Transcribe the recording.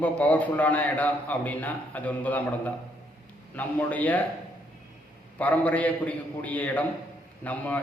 ரொம்ப பவர்ஃபுல்லான இடம் அப்படின்னா அது 9ஆம் இடம் தான். நம்முடைய பரம்பரையை குறிக்கக்கூடிய இடம், நம்ம.